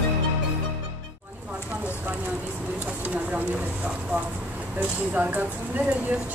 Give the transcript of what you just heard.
Վարդան Օսկանյանի Սմերիշա հիմնադրամի հետ կապված վերջին զարգացումները եւ։